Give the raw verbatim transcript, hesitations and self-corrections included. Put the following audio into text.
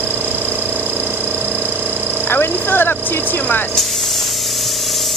I wouldn't fill it up too, too much.